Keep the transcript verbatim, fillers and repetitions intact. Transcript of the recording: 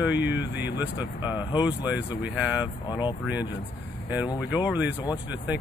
Show you the list of uh, hose lays that we have on all three engines. And when we go over these, I want you to think